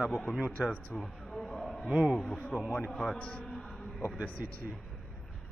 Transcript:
Commuters to move from one part of the city.